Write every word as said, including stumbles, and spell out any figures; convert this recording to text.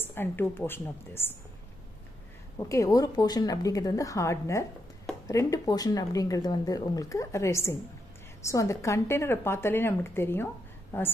And two portion of this. Okay, ஒரு portion அப்படிங்கிறது வந்து ஹார்ட்னர், ரெண்டு போர்ஷன் அப்படிங்கிறது வந்து உங்களுக்கு ரெசின். ஸோ அந்த கண்டெய்னரை பார்த்தாலே நமக்கு தெரியும்.